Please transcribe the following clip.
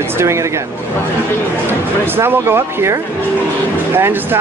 It's doing it again. So now we'll go up here and just tap.